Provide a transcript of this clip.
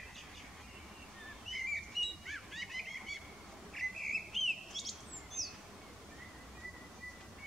(no speech)